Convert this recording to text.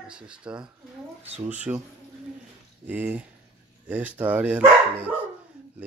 Así está sucio. Y esta área es la que le